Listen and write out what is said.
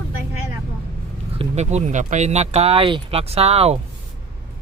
ไปใช่ละพ่อ ขึ้นไปพุ่นกับไปนากายลักเศร้า